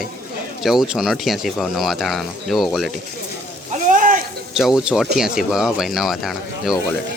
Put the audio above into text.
1488 ભાવ નવા ધાણાનો. જુઓ ક્વોલિટી. 1488 ભાવ ભાઈ નવા ધાણા. જુઓ ક્વોલિટી.